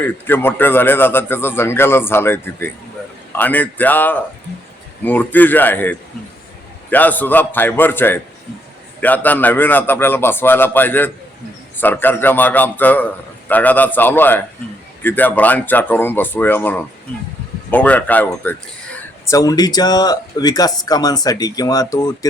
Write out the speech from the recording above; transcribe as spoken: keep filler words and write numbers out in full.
इतके मोठे झालेत, आता त्याचं जंगलच झालंय तिथे. आणि त्या मूर्ती ज्या आहेत त्या सुद्धा फायबरच्या आहेत. त्या आता नवीन आता आपल्याला बसवायला पाहिजेत. सरकारच्या मागं आमचं तगादा चालू आहे की त्या ब्रांचच्या करून बसवूया म्हणून. बघूया काय होतंय ते. चौंडीच्या विकास कामांसाठी किंवा तो.